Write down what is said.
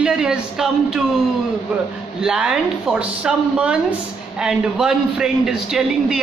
Has come to land for some months, and one friend is telling the